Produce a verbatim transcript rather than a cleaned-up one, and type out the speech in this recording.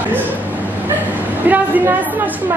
Biraz dinlensin aşkım.